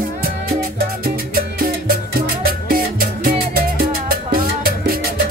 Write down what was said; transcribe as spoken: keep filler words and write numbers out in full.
(no speech)